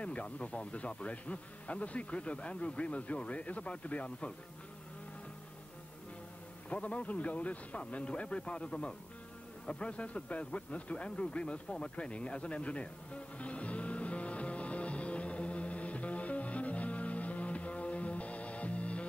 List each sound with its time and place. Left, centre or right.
0.0 s speech: left
6.7 s speech: left
11.9 s music: left